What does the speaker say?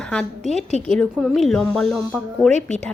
হাত দিয়ে ঠিক এরকম আমি লম্বা লম্বা করে পিঠা।